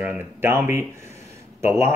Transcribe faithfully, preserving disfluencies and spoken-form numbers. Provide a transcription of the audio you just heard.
On the downbeat. The lock.